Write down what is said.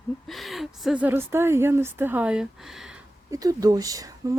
Все заростає, я не встигаю. І тут дощ. Ну,